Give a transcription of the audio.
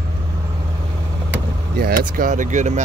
Yeah, it's got a good amount.